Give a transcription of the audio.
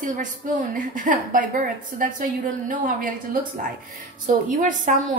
Silver spoon by birth, so that's why you don't know how reality looks like. So you are someone.